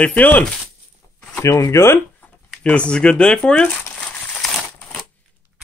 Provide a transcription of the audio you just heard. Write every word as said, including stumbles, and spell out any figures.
How you feeling? Feeling good? Feel this is a good day for you?